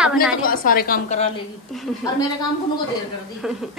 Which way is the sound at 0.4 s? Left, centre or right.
Left.